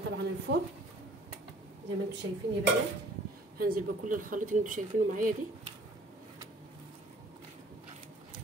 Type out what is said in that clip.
طبعا الفرن زي ما أنتم شايفين يا بنات. هنزل بكل الخليط اللي أنتم شايفينه معايا دي.